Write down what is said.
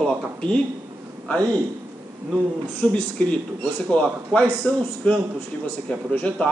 Coloca pi, aí num subscrito você coloca quais são os campos que você quer projetar.